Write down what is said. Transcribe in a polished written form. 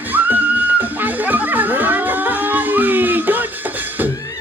เฮ้ยหยุด